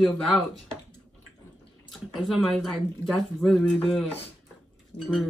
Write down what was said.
Vouch. If somebody's like, that's really, really good.